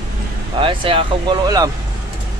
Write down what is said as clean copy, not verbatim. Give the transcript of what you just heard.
Đấy, xe không có lỗi lầm.